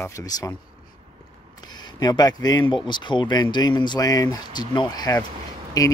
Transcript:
After this one. Now back then, what was called Van Diemen's Land did not have any